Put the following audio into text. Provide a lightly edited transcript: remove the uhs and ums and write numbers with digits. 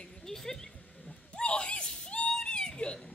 You said, bro, he's floating!